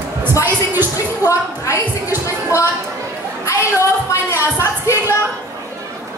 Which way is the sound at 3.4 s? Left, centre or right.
Left.